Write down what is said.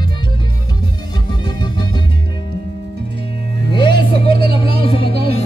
Eso, fuerte el aplauso para todos.